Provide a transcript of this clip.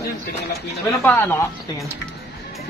Wala pa ano ka? Tingin.